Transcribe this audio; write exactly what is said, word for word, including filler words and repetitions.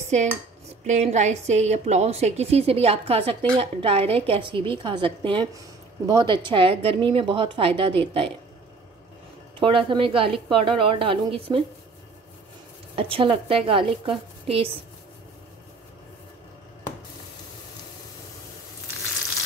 से, plain rice से या पुलाव से, किसी से भी आप खा सकते हैं या डायरेक्ट ऐसी भी खा सकते हैं। बहुत अच्छा है, गर्मी में बहुत फ़ायदा देता है। थोड़ा सा मैं गार्लिक पाउडर और डालूँगी इसमें, अच्छा लगता है गार्लिक का टेस्ट।